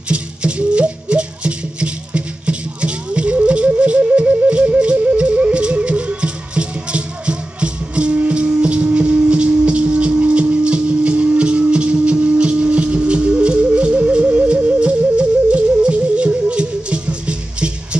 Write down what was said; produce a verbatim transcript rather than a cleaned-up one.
(no speech)